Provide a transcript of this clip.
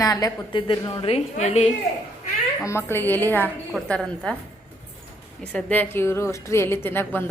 ಅಲ್ಲೇ ಕೂತಿದ್ದಿರಿ ನೋಡ್ರಿ. ಎಲಿ ಮೊಮ್ಮಕ್ಳಿಗೆ ಎಲಿ ಕೊಡ್ತಾರಂತ. ಈ ಸದ್ಯಕ್ಕೆ ಇವರು ಅಷ್ಟ್ರು ಎಲಿ ತಿನ್ನಕ್ಕೆ ಬಂದ.